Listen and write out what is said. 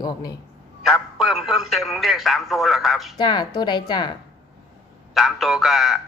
ออกนี่ ครับ เพิ่มเติมเลขสามตัวเหรอครับ จ้า ตัวใดจ้า สามตัวก็